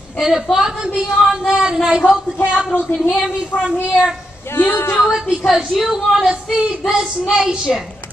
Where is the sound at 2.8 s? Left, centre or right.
Left.